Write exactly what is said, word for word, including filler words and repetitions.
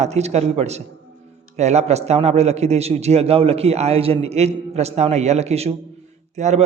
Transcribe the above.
જ કરવી પડશે. પહેલાં પ્રસ્તાવના આપણે લખી દઈશું, જે અગાઉ લખી આયોજનની એ જ પ્રસ્તાવના અહીંયા લખીશું. ત્યારબાદ.